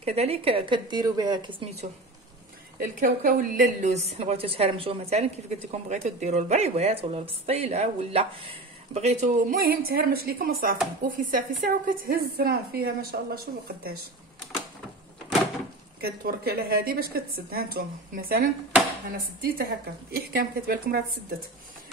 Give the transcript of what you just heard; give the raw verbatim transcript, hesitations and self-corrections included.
كذلك كديروا بها كسميتو الكاوكاو ولا اللوز، بغيتو تهرمشوه مثلا كيف قلت لكم، بغيتو ديروا البريوات ولا البسطيله ولا بغيتو، المهم تهرمش لكم وصافي. وفي ساعة في ساعة وكتهز راه فيها ما شاء الله. شوفوا قداش كتوركي على هذه باش كتسد. ها نتوما مثلا أنا سديتها هكا باحكام، كتبان لكم راه تسدت.